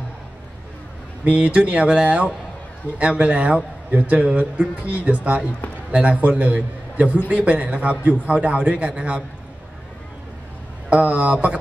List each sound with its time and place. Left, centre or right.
1.2 s a man's voice: right
10.9 s a man's voice: right